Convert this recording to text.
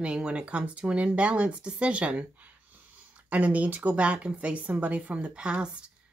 When it comes to an imbalanced decision and a need to go back and face somebody from the past.